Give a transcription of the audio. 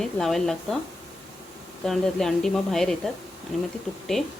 लावायला लागतं, कारण त्यातली अंडी मग बाहेर येतात आणि मग ती तुटते.